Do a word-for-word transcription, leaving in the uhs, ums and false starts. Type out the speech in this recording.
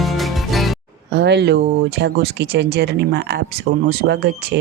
Hello, જાગુસ kitchen જર્નીમાં આપ સૌનું સ્વાગત છે.